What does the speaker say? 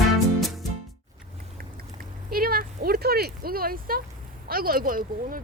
이리 와. 우리 털이 여기 와 있어? 아이고 아이고 아이고 오늘.